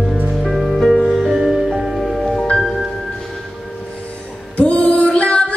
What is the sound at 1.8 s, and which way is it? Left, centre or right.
Music, centre.